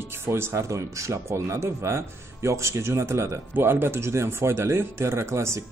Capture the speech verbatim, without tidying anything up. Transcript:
Ikki foiz har doim ushlab qolinadi va yoqishga jo'natiladi. Bu albatta juda ham foydali. Terra Classic.